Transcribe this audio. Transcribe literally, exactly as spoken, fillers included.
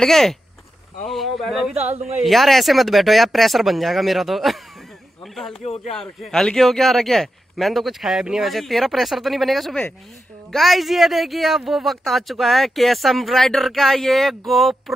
गए? आओ आओ बैठो। मैं भी डाल दूंगा यार, ऐसे मत बैठो यार, प्रेशर बन जाएगा मेरा तो। हम तो हल्के होके आ रखे। हल्के होके आ रखे हैं, मैंने तो कुछ खाया भी नहीं वैसे। तेरा प्रेशर तो नहीं बनेगा सुबह? गाइस ये देखिए अब वो वक्त आ चुका है के S M rider का ये गोप्रो।